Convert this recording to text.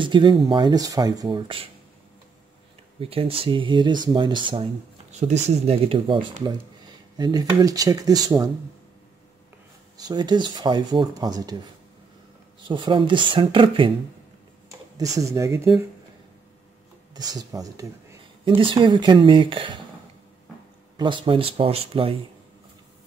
Is giving minus 5 volt. We can see here is minus sign, so this is negative power supply. And if we will check this one, so it is 5 volt positive. So from this center pin, this is negative, this is positive. In this way we can make plus minus power supply.